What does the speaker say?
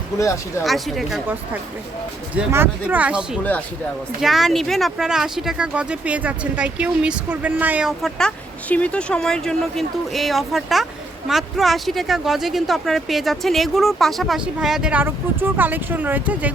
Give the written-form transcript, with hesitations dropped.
সবগুলোই 80 টাকা। 80 টাকা গজ থাকবে। যে মাত্র 80। সবগুলোই 80 টাকা গজ। যা নিবেন আপনারা 80 টাকা গজে পেয়ে যাচ্ছেন, তাই কেউ মিস করবেন না এই অফারটা। সীমিত সময়ের জন্য কিন্তু এই অফারটা, মাত্র 80 টাকা গজে কিন্তু আপনারা পেয়ে যাচ্ছেন। এগুলোর পাশাপাশি ভাইয়াদের আরও প্রচুর কালেকশন রয়েছে।